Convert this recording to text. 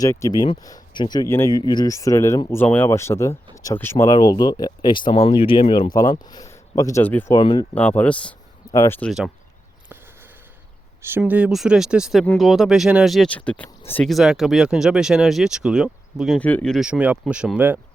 Gibiyim. Çünkü yine yürüyüş sürelerim uzamaya başladı. Çakışmalar oldu. Eş zamanlı yürüyemiyorum falan. Bakacağız, bir formül ne yaparız? Araştıracağım. Şimdi bu süreçte Step Go'da 5 enerjiye çıktık. 8 ayakkabı yakınca 5 enerjiye çıkılıyor. Bugünkü yürüyüşümü yapmışım ve